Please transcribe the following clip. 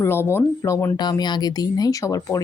লবণটা আমি আগে দিই নাই, সবার পরে।